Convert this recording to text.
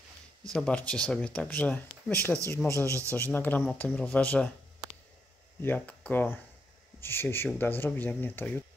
I zobaczcie sobie, także myślę, że może że coś nagram o tym rowerze, jak go dzisiaj się uda zrobić, jak nie to jutro.